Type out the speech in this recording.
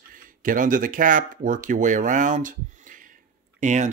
Get under the cap, work your way around, and